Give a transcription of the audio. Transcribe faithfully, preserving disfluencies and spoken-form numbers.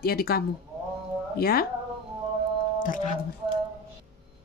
Ya di kamu. Ya. Bentar, teman-teman.